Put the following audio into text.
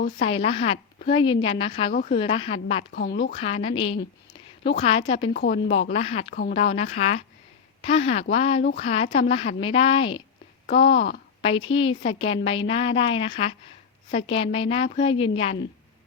ใส่รหัสเพื่อยืนยันนะคะ ก็คือรหัสบัตรของลูกค้านั่นเอง ลูกค้าจะเป็นคนบอกรหัสของเรานะคะ ถ้าหากว่าลูกค้าจำรหัสไม่ได้ ก็ไปที่สแกนใบหน้าได้นะคะ สแกนใบหน้าเพื่อยืนยัน